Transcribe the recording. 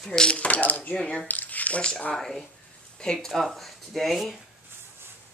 Here's Mr. Bowser Jr., which I picked up today.